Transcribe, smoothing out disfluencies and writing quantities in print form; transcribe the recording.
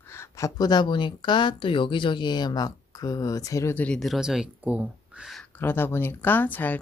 바쁘다 보니까 또 여기저기에 막 그 재료들이 늘어져 있고 그러다 보니까 잘